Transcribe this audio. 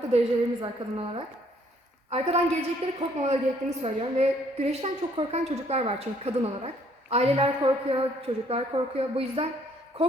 Derecelerimiz var kadın olarak. Arkadan gelecekleri korkmamaları gerektiğini söylüyorum ve güreşten çok korkan çocuklar var çünkü kadın olarak. Aileler korkuyor, çocuklar korkuyor. Bu yüzden.